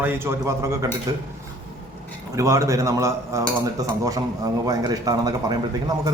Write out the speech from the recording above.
ഈ ചോറ്റുപാത്രമൊക്കെ കണ്ടിട്ട് ഒരുപാട് പേര് നമ്മൾ വന്നിട്ട് സന്തോഷം, അങ്ങ് ഭയങ്കര ഇഷ്ടമാണെന്നൊക്കെ പറയുമ്പോഴത്തേക്കും നമുക്കൊരു